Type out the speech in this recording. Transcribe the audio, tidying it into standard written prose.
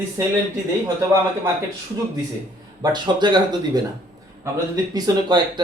Sell entry দেই, হয়তোবা আমাকে মার্কেট সুযোগ দিছে, বাট সব জায়গায় হয়তো দিবে না। আমরা যদি পিছনে কয়েকটা।